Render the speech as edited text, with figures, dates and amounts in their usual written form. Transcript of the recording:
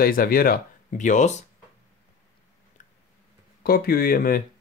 Tutaj zawiera BIOS. Kopiujemy.